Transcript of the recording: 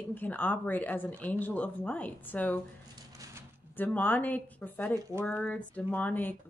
Satan can operate as an angel of light. So demonic prophetic words, demonic